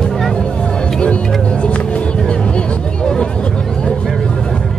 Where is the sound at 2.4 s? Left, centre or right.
Left.